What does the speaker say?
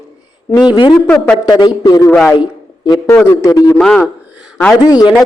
நீ விருப்பப்பட்டதை பெறுவாய். எப்போது தெரியுமா? அது எனக்கு.